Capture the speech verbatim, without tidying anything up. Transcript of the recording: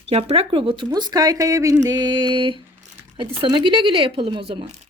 Yaprak robotumuz kaykaya bindi. Hadi sana güle güle yapalım o zaman.